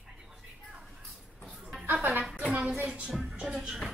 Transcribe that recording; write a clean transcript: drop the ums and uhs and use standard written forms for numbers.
阿爸来，跟妈妈在一起吃，吃吃吃。